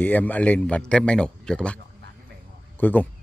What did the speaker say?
Thì em đã lên và test máy nổ cho các bác. Cuối cùng.